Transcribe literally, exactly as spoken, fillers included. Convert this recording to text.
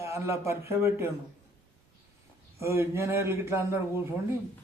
అందులో పరీక్ష పెట్టిండ్రు. ఇంజనీర్లు గిట్లా అందరు కూర్చొని.